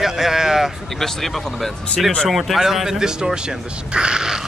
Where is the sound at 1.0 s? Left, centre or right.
Centre.